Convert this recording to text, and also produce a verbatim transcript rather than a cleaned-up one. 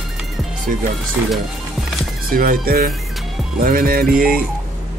See if y'all can see that. See right there, eleven ninety-eight.